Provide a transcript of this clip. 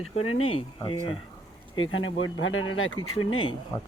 করে নেই। আচ্ছা। এখানে বোট ভাড়াটা কিছু নেই।